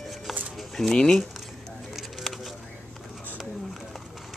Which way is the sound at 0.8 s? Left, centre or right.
Centre.